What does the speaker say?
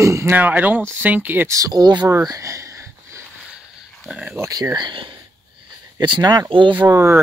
Now, I don't think it's over. Look here. It's not over.